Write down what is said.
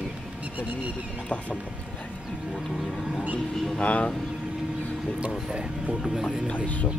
हाँ, फोटो।